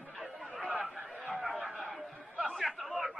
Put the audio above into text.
Acerta logo,